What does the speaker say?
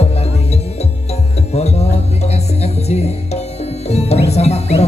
Lani Bolo TSMJ bersama.